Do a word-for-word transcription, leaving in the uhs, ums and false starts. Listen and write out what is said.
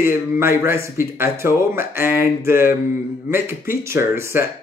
My recipe at home and um, make pictures.